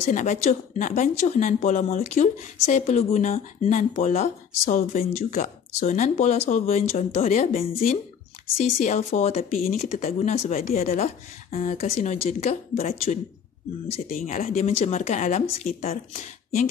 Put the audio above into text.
Saya nak bancuh non-polar molecule, saya perlu guna non-polar solvent juga. So non-polar solvent contoh dia benzene, CCl4, tapi ini kita tak guna sebab dia adalah carcinogen ke, beracun. Saya tak ingatlah, dia mencemarkan alam sekitar. Yang